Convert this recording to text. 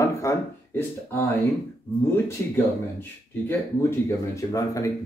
Khan ist ein mutiger Mensch, ठीक है, mutiger Mensch। Imran Khan एक।